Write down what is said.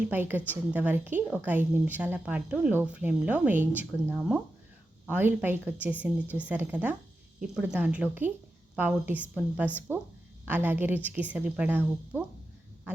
పైకి వచ్చేంత వరకు ఒక 5 నిమిషాల పాటు లో ఫ్లేమ్లో వేయించుకుందాము. ఆయిల్ పైకి వచ్చేసింది చూసారు కదా. ఇప్పుడు దాంట్లోకి పావు టీ స్పూన్ పసుపు, అలాగే రుచికి సరిపడా ఉప్పు.